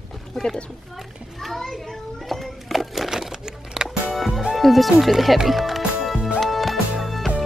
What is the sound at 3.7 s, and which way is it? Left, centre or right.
Music, right.